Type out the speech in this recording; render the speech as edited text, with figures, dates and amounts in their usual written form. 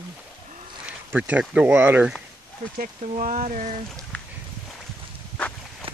Protect the water. Protect the water.